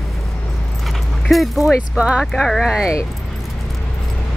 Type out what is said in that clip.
Good boy, Spock. All right.